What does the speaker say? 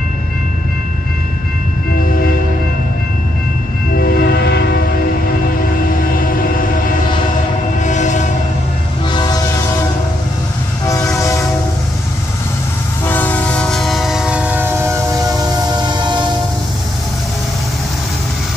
(no speech)